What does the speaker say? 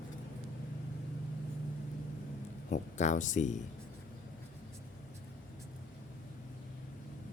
694